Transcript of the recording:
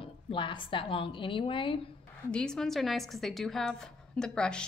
Last that long anyway. These ones are nice because they do have the brush.